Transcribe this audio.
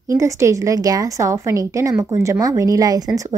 இந்த ஸ்டேஜில் case of பண்ணிவிட்டு நம்ம கொஞ்சமாக வெனிலா எசன்ஸ்.